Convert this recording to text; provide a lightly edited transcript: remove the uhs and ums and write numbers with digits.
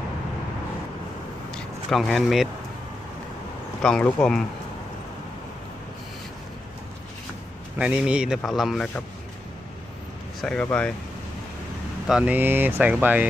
กล่อง handmade กล่องลูกอม ในนี้มีอินทผลัมนะครับ ใส่เข้าไป ตอนนี้ใส่เข้าไป